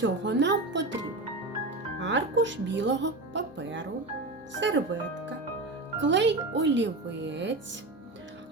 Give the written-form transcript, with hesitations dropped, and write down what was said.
Цього нам потрібен аркуш білого паперу, серветка, клей олівець.